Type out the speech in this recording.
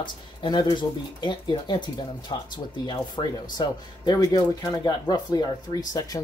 and others will be anti-venom tots with the Alfredo. So there we go. We kind of got roughly our three sections.